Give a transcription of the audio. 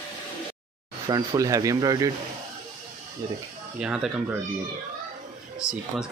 Front full heavy embroidered, ये देखिए यहाँ तक एम्ब्रॉयडरी होगी, सीक्वेंस।